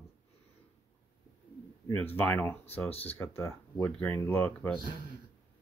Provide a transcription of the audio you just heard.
You know, it's vinyl, so it's just got the wood grain look, but.